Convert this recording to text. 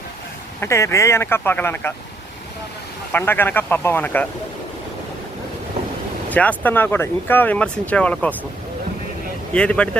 అంటే రే అనక పగలనక, పండగనక పబ్బమనక చేస్తున్నా కూడా ఇంకా విమర్శించే వాళ్ళ కోసం ఏది పడితే.